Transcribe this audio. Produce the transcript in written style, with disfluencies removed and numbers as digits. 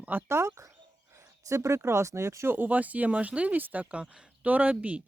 А так, це прекрасно. Якщо у вас є можливість така, то робіть.